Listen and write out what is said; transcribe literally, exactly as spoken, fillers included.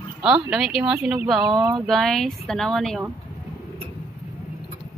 Oh, lami kay mga sinugba oh, guys. Tanawa ni oh.